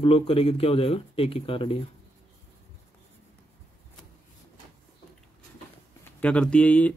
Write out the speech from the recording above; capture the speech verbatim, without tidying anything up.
Block करेगी तो क्या हो जाएगा? टेकीकार्डिया। क्या करती है ये?